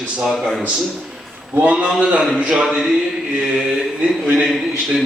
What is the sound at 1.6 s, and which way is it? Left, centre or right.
A man's voice, right.